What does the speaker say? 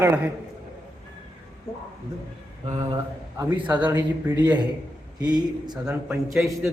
आहे. आम्ही साधारण ही जी पिढी आहे ही साधारण 85 ते.